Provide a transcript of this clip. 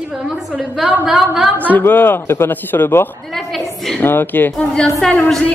Vraiment sur le bord, bord, bord, bord. C'est bord. Donc on assis sur le bord de la fesse. Ah, ok. On vient s'allonger.